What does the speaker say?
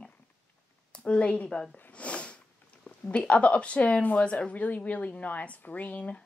Ladybug. The other option was a really, really nice green.